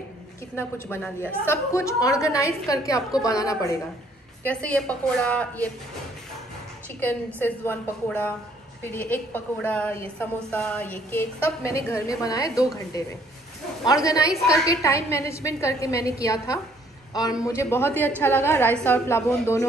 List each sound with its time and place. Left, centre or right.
0.6 s a woman's voice: centre
7.0 s a woman's voice: centre
14.0 s a woman's voice: centre